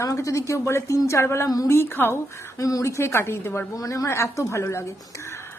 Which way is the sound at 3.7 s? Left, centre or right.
Left.